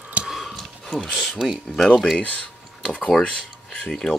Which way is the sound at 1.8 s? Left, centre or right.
Centre.